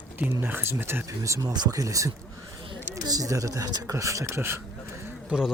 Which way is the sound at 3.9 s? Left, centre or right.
Right.